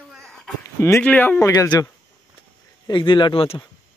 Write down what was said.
निक्ली अब म खेल्छु। एक दुई लट मात्र।